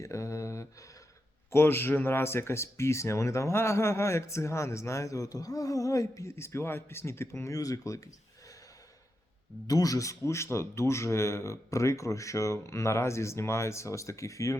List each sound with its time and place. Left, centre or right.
0.0 s speech: left
1.5 s speech: left
6.3 s speech: left
9.6 s speech: left